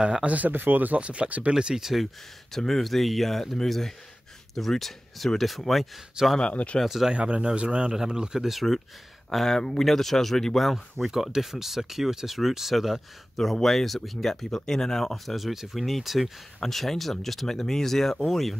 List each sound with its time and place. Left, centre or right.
0.0 s a man's voice: right
0.5 s speech: right
0.9 s speech: right
1.5 s a man's voice: centre
2.5 s speech: centre
6.2 s a man's voice: centre
6.5 s speech: left
7.1 s a man's voice: right
8.5 s speech: centre
13.4 s speech: centre
15.3 s speech: centre